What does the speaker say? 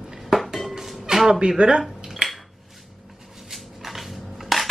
Malo bibera.